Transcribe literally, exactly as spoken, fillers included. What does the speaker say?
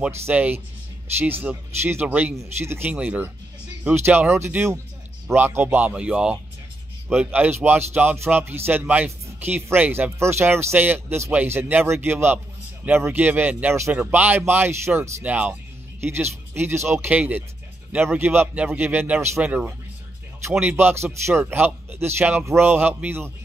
What to say. She's the she's the ring she's the king leader. Who's telling her what to do? Barack Obama, y'all. But I just watched Donald Trump. He said my key phrase. I first time I ever say it this way. He said, never give up, never give in, never surrender. Buy my shirts now. He just he just okayed it. Never give up, never give in, never surrender. twenty bucks a shirt. Help this channel grow. Help me.